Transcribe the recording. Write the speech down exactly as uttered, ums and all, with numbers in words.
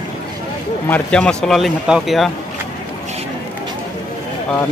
ᱢᱟᱨᱪᱟ ᱢᱚᱥᱞᱟ ᱞᱤᱧ ᱦᱟᱛᱟᱣ ᱠᱮᱜᱼᱟ। ᱟᱨ।